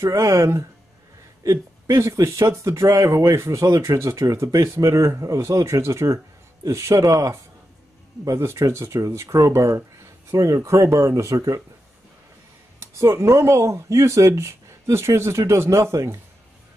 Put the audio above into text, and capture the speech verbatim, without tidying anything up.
On, it basically shuts the drive away from this other transistor. The base emitter of this other transistor is shut off by this transistor, this crowbar, throwing a crowbar in the circuit. So normal usage, this transistor does nothing.